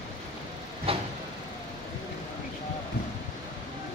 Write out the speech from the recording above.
(no speech)